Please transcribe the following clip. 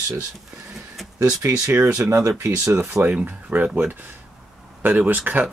This piece here is another piece of the flamed redwood, but it was cut.